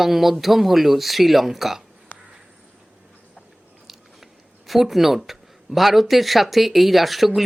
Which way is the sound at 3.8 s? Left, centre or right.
Centre.